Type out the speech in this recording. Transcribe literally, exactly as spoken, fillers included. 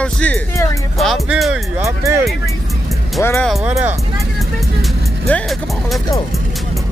Shit. Period, I feel you. I feel you. What up? What up? Can I get a picture? Yeah, come on, let's go.